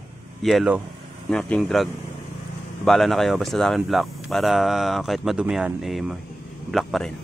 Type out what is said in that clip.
Yellow, yung King Drag. Bala na kayo, basta sa akin black. Para kahit madumihan, eh, black pa rin.